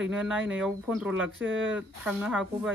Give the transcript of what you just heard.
ओरैनो नायनायाव 15 लाखसो थांनो हागौ।